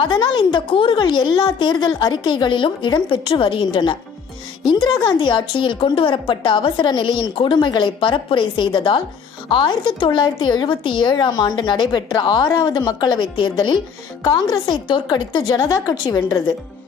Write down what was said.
அதனால் இந்த கூறுகள் எல்லா தேர்தல் அறிக்கைகளிலும் இடம்பெற்று வருகின்றன. இந்திரா காந்தி ஆட்சியில் கொண்டுவரப்பட்ட அவசர நிலையின் கொடுமைகளை பரப்புரை செய்ததால் 1977ஆம் ஆண்டு நடைபெற்ற 6வது மக்களவைத் தேர்தலில் காங்கிரஸை தோற்கடித்து ஜனதா கட்சி வென்றது.